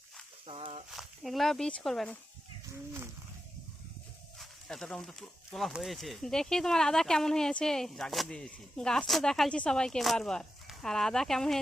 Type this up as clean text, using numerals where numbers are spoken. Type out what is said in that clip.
তা এগুলো বীজ করবে না। এতটা মতো তোলা হয়েছে। দেখি তোমার আদা কেমন হয়েছে। জাগে দিয়েছি। গাছ তো দেখাচ্ছি সবাইকে বারবার, আর আদা কেমন হয়েছে।